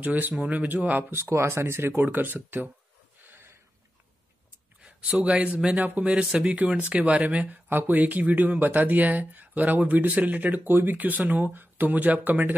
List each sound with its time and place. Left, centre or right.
0.0 s speech: right
1.1 s speech: right
3.3 s a sound: right
5.2 s speech: right